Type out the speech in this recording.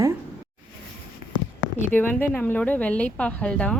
இது வந்து நம்மளோட வெள்ளைப்பாகல் தான்.